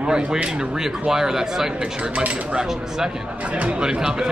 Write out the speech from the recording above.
You're waiting to reacquire that sight picture. It might be a fraction of a second, but in competition.